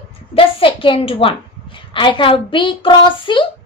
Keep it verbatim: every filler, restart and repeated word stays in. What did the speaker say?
The second one. I have B cross C.